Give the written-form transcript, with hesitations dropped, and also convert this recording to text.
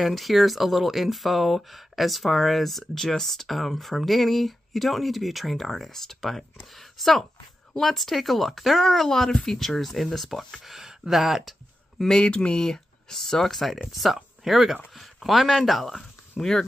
And here's a little info as far as just from Danny. You don't need to be a trained artist, but so let's take a look. There are a lot of features in this book that made me so excited. So here we go. Kawaii Mandala. We are